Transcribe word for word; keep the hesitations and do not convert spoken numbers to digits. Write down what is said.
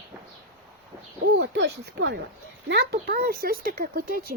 О, точно, вспомнила. Нам попалося ось таке котяче.